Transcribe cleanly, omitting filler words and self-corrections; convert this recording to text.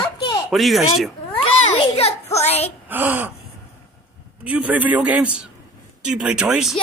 What do you guys do? We just play. Do you play video games? Do you play toys?